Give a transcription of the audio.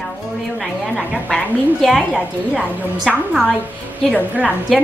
Dầu ô liu này là các bạn biến chế là chỉ là dùng sống thôi chứ đừng có làm chín.